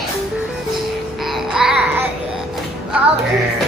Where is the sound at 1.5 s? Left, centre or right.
Centre.